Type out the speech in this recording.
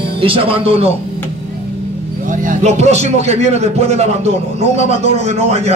Y se abandonó. Lo próximo que viene después del abandono, no un abandono de no bañar.